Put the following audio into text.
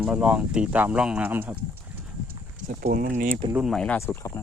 มาลองตีตามร่องน้ำนะครับ สปูลรุ่นนี้เป็นรุ่นใหม่ล่าสุดครับนะ